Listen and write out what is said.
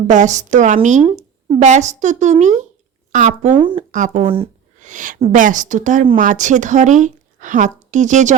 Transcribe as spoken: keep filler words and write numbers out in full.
ব্যস্ত আমি, ব্যস্ত তুমি, আপন আপন। ব্যস্ততার মাঝে ধরে হাতটি যে।